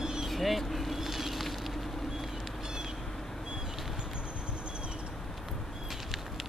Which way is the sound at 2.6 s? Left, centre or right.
Right.